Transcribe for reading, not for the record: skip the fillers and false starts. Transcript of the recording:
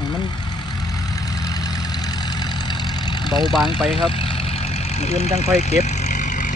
ให้มันเบาบางไปครับ มื้ออื่นจั่งค่อยเก็บ